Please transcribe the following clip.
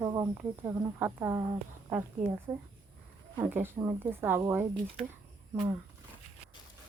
Complete, এখনও পাতা বাকি আছে। আর গ্যাসের মধ্যে চা বয় দিছে মা।